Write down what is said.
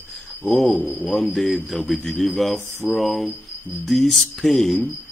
Oh, one day they'll be delivered from this pain.